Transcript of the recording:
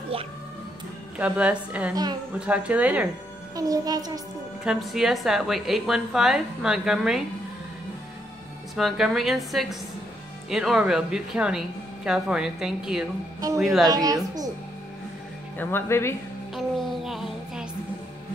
Yeah. God bless, and we'll talk to you later. And you guys are sweet. Come see us at 815 Montgomery. It's Montgomery and 6th in Oroville, Butte County, California. Thank you. And we love you. Sweet. And what, baby? And we guys are sweet.